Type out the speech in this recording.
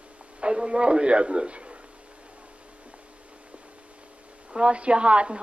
I don't know any Ednas. Cross your heart and